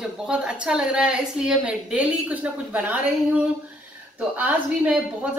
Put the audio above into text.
बहुत अच्छा लग रहा है, इसलिए मैं डेली कुछ ना कुछ बना रही हूँ। तो आज भी मैं बहुत।